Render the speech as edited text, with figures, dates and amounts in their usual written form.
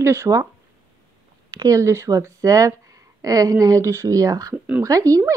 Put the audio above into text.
Le choix، كاين le choix بزاف. هنا هادو شوية غاليين.